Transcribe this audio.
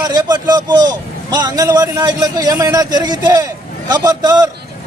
రేపటిలోపు మా అంగన్వాడీ నాయకులకు ఏమైనా జరిగితే ఖబర్దార్.